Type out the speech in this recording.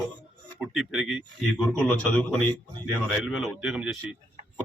పుట్టి పెరిగి ఈ గురుకుల్లో చదువుకొని నేను రైల్వేలో ఉద్యోగం చేసి.